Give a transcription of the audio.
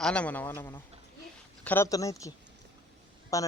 आणा म्हणावं, आणा म्हणावं. खराब तर नाहीत की. पाण्यात.